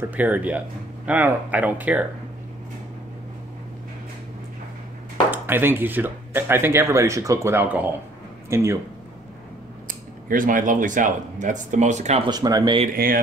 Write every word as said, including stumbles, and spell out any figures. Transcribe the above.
Prepared yet. I don't, I don't care. I think you should, I think everybody should cook with alcohol in you. Here's my lovely salad. That's the most accomplishment I made, and